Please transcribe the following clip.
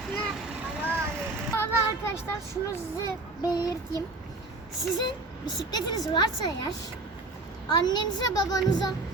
Bu arada arkadaşlar, şunu size belirteyim. Sizin bisikletiniz varsa eğer annenize babanıza.